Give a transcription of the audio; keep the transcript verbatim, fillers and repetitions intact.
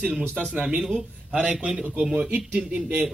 Mustasna minhu haray ko mo ittinɗin ɗe.